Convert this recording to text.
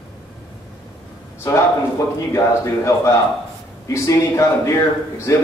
So what can you guys do to help out? If you see any kind of deer exhibit